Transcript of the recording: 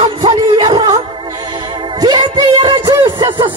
Van die Here. Weet die Here Jesus is